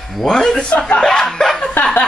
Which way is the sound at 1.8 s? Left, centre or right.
Left.